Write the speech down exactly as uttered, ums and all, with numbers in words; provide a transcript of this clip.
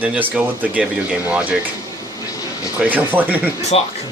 Then just go with the get video game logic and quit complaining. Fuck.